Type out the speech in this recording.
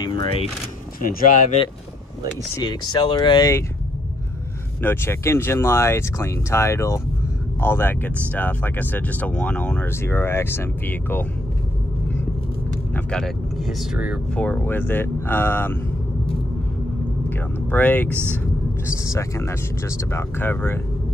Rate. I'm gonna drive it, let you see it accelerate. No check engine lights, clean title, all that good stuff. Like I said, just a one owner, zero accident vehicle. I've got a history report with it. Get on the brakes. Just a second, that should just about cover it.